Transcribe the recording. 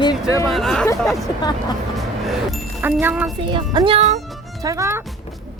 제발. 안녕하세요. 안녕. 잘 가.